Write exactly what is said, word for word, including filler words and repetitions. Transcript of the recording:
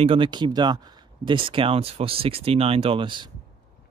Gonna keep the discounts for sixty-nine dollars.